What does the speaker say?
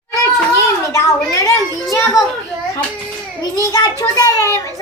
준이입니다. 오늘은 미니하고 미니가 초대를.